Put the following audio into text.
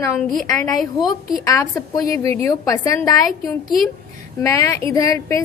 बनाऊंगी। And I hope कि आप सबको ये वीडियो पसंद आए, क्योंकि मैं इधर पे।